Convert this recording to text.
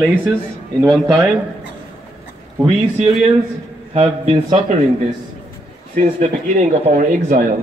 Places in one time. We Syrians have been suffering this since the beginning of our exile.